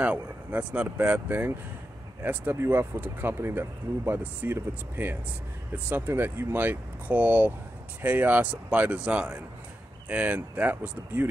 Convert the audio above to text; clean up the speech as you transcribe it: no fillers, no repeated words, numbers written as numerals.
Hour, and that's not a bad thing. SWF was a company that flew by the seat of its pants. It's something that you might call chaos by design, and that was the beauty.